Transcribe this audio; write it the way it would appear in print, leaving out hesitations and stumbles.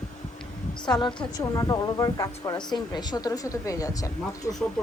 সালোয়ার থাকছে, ওনাটা all over কাজ করা, সেম প্রাইস 1700 পেয়ে যাচ্ছেন। মাত্র।